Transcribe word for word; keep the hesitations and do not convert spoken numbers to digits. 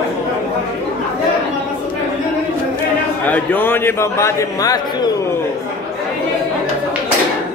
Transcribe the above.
É o Johnny Bambá de Márcio.